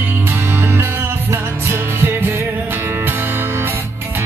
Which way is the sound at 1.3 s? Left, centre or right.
Right.